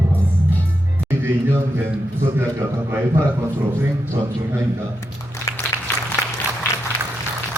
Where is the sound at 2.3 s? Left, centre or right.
Right.